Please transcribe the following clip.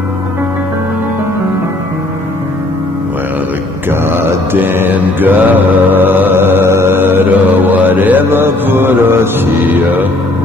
Well, the goddamn God or whatever put us here.